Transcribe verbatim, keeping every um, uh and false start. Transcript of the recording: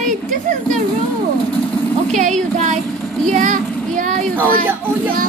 This is the rule. Okay, you die. Yeah, yeah, you die. Oh, yeah, oh, yeah.